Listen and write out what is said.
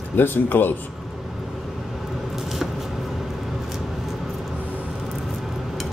Listen close.